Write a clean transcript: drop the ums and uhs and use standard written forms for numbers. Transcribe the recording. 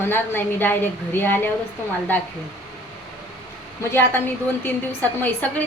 होणार नाही. मी डायरेक्ट घरी आल्यावरच तुम्हाला दाखवेन. म्हणजे आता मी 2-3 दिवसात मग सगळी.